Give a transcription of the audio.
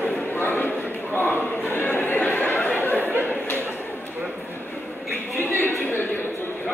Iki ni ikimenyetso.